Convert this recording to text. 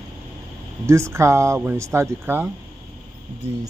This car, when you start the car, the